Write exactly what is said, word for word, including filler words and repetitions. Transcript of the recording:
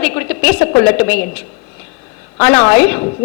குறித்து பேசக் கொள்ளட்டுமே என்று. ஆனால்.